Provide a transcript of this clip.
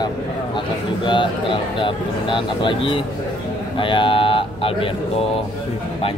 Akrab juga terhadap temenan, apalagi kayak Alberto.